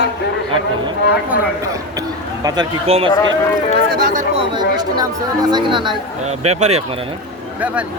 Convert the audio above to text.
8 মণ না? 8 মণ হবে। বাজার কি কম আজকে? আজকে বাজার কম, এই বৃষ্টি নামছে, বেচা কিনা নাই। ব্যাপারী আপনারা না? ব্যাপারী।